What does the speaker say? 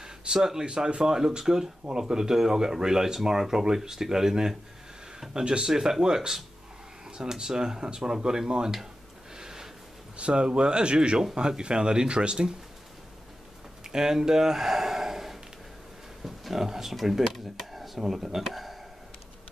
Certainly so far it looks good. All I've got to do, I'll get a relay tomorrow probably, stick that in there and just see if that works. So that's what I've got in mind. So as usual, I hope you found that interesting. And oh, that's not very big, is it? Let's have a look at that.